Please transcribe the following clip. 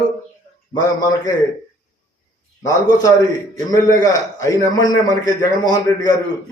మనకి నాలుగోసారి ఎమ్మెల్యేగా అయిన ఎమ్మెల్యే మనకి జగన్మోహన్ రెడ్డి గారు.